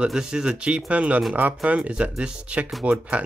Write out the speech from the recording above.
That this is a G perm, not an R perm, is that this checkerboard pattern.